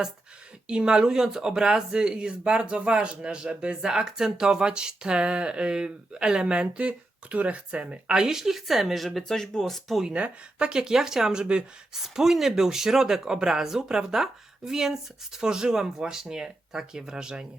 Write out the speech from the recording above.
I malując obrazy jest bardzo ważne, żeby zaakcentować te elementy, które chcemy. A jeśli chcemy, żeby coś było spójne, tak jak ja chciałam, żeby spójny był środek obrazu, prawda? Więc stworzyłam właśnie takie wrażenie.